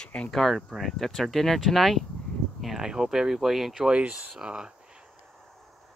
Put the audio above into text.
And garlic bread. That's our dinner tonight, and I hope everybody enjoys.